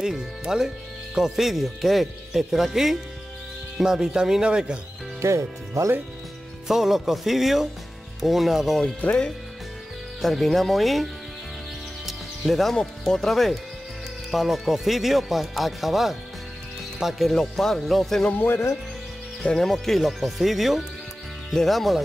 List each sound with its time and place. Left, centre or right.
0.0 s speech: centre
5.2 s speech: right
6.7 s speech: centre
10.2 s speech: centre
12.1 s music: centre
12.7 s speech: centre
17.3 s speech: centre
18.3 s speech: left
19.6 s speech: centre